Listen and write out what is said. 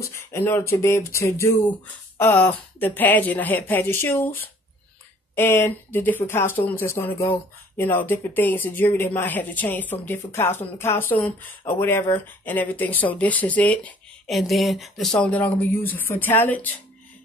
In order to be able to do the pageant, I had pageant shoes and the different costumes that's going to go, you know, different things, the jewelry that might have to change from different costume to costume or whatever and everything. So this is it. And then the song that I'm going to be using for talent.